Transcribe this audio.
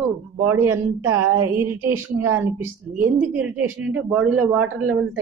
Body అంతా ఇరిటేషన్గా అనిపిస్తుంది. ఎందుకు ఇరిటేషన్ అంటే బాడీలో వాటర్ లెవెల్.